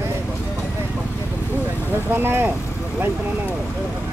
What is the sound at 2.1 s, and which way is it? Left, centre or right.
Speech, right.